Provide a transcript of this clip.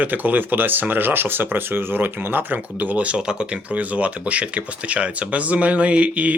Коли подасться мережа, що все працює в зворотньому напрямку, довелося отак от імпровізувати, бо щітки постачаються без земельної і